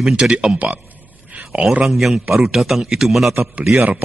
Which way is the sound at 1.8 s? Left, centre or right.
Centre.